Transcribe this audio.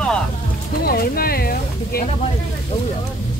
그거 얼마예요? 그게?